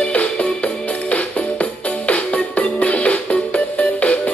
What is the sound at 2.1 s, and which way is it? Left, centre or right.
Music, left.